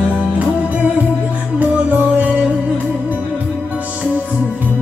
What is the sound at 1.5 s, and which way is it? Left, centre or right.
Music, right.